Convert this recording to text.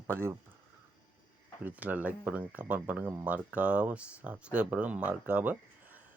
பதிவு பிடிச்சிருந்தா லைக் பண்ணுங்கள், கமெண்ட் பண்ணுங்கள், மறக்காமல் சப்ஸ்கிரைப் பண்ணுங்கள், மறக்காமல்.